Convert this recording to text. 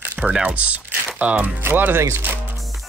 pronounce a lot of things.